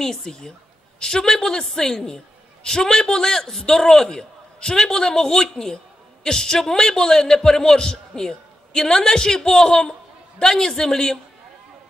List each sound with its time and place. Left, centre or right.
0.0 s a man's voice: centre